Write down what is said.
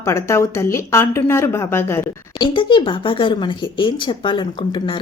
పడతావు తల్లి అంటున్నారు బాబాగారు. ఇంతకీ బాబాగారు మనకి ఏం చెప్పాలనుకుంటున్నారు?